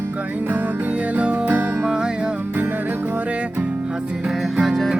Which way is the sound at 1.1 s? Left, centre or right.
Right.